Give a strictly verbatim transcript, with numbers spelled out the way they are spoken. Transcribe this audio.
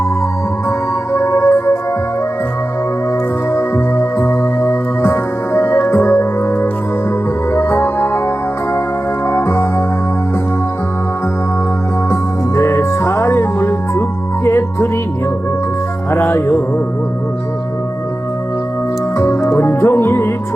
내 삶을 주께 드리며 살아요. 온종일.